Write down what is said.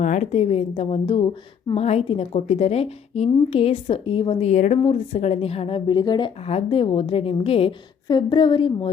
ಮಾಡ್ತೇವೆ ಅಂತ ಒಂದು ಮಾಹಿತಿನ ಕೊಟ್ಟಿದ್ದಾರೆ. ಇನ್ ಕೇಸ್ ಈ ಒಂದು 2-3 ದಿವಸಗಳಲ್ಲಿ ಹಣ ಬಿಡುಗಡೆ ಆಗದೆ ಹೋದರೆ ನಿಮಗೆ ಫೆಬ್ರವರಿ.